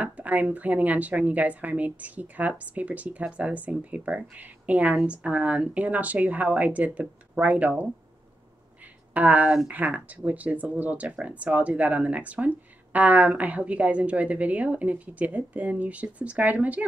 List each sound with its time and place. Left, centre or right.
0.0 s a woman's voice: right
9.1 s a woman's voice: right